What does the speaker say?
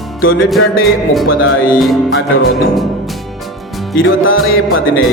92 30 501 26 17.